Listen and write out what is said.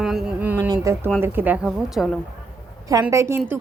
মানে তোমাদেরকে দেখাবো, চলো। এখানটায় কিন্তু।